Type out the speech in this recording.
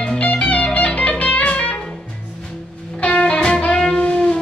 (no speech)